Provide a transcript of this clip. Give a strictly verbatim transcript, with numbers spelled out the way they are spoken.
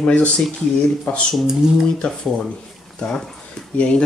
Mas eu sei que ele passou muita fome, tá? E ainda